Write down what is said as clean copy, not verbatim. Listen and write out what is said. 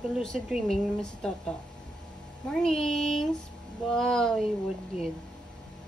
Lucid dreaming naman si Toto. Mornings! Wow, he would good.